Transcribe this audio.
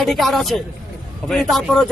ID card আছে, তিনি তারপরে।